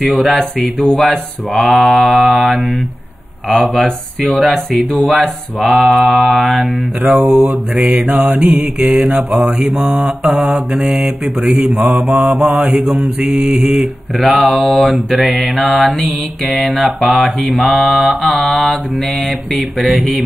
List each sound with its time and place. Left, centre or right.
0.0 s mantra: centre
7.7 s mantra: right
8.0 s mantra: centre
13.3 s mantra: centre
14.1 s mantra: centre
19.8 s mantra: centre